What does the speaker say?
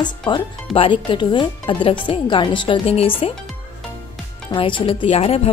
और बारीक कटे हुए अदरक से गार्निश कर देंगे इसे। हमारे छोले तैयार है। अब हम